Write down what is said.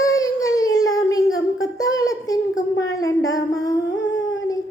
எங்கள் எல்லாம் எங்கும் குத்தாலத்தின் கும்மாளண்டா மானே.